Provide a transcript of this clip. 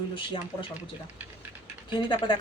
লস্যি, আমপড়া শরবত যেটা খেয়ে নিই, তারপর দেখা।